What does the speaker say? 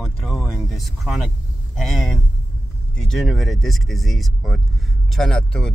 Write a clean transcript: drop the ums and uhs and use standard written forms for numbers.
Through in this chronic pain, degenerative disc disease, but try not to.